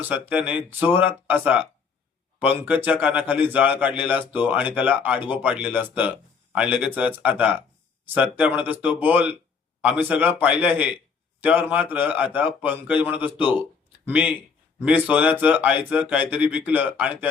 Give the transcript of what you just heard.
सत्याने जोरात असा पंकजच्या कानाखाली जाळ काढलेला असतो आणि त्याला आडवं पाडलेलं असतं. आणि लगेचच आता सत्या म्हणत असतो, बोल, आम्ही सगळं पाहिलं आहे. त्यावर मात्र आता पंकज म्हणत असतो, मी मी सोन्याचं आईचं काहीतरी विकलं आणि त्या.